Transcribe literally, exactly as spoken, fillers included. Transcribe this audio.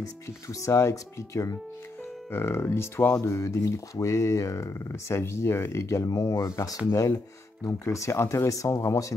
Explique tout ça, explique euh, euh, l'histoire d'Émile Coué, euh, sa vie euh, également euh, personnelle. Donc euh, c'est intéressant, vraiment, c'est